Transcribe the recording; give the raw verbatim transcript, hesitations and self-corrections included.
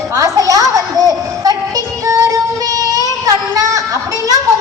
ஆசையா வந்து கட்டிக்கரும்பே கண்ணா அப்படின்லாம்.